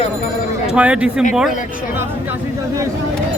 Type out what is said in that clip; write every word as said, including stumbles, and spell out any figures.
ছয় ডিসেম্বর।